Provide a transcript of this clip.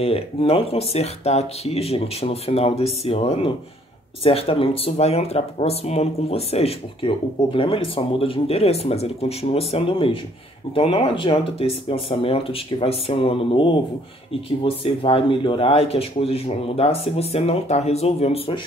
Não consertar aqui, gente, no final desse ano, certamente isso vai entrar para o próximo ano com vocês, porque o problema ele só muda de endereço, mas ele continua sendo o mesmo. Então não adianta ter esse pensamento de que vai ser um ano novo e que você vai melhorar e que as coisas vão mudar se você não está resolvendo suas